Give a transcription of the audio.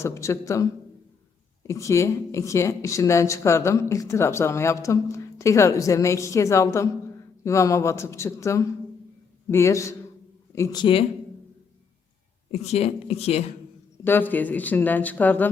Batıp çıktım. 2 2 içinden çıkardım. İlk trabzanımı yaptım. Tekrar üzerine iki kez aldım. Yuvama batıp çıktım. 1 2 2 2 4 kez içinden çıkardım.